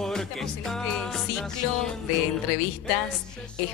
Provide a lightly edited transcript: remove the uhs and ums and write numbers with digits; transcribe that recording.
Estamos en este ciclo de entrevistas.